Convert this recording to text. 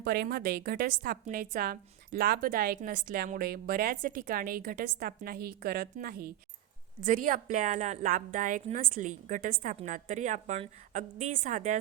परंपरेमध्ये घटस्थापनेचा लाभदायक नसल्यामुळे बऱ्याच ठिकाणी घटस्थापना ही करत नाही. जरी आपल्याला लाभदायक नसली घटस्थापना तरी आपण अगदी साध्या.